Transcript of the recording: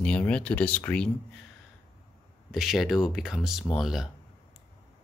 Nearer to the screen, the shadow will become smaller.